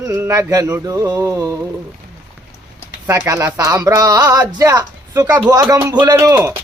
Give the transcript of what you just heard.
ఘనుడు సకల సామ్రాజ్య సుఖభోగంబులను.